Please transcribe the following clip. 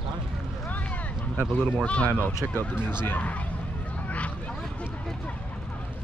I have a little more time, I'll check out the museum.